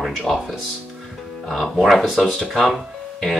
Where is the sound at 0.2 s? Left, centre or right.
Centre.